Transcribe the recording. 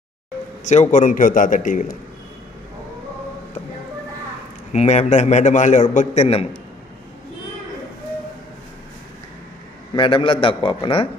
Save करून ठेवतो आता टीव्हीला. मॅडम आल्यावर बघते ना मग. मॅडमलाच दाखवू आपण. हा.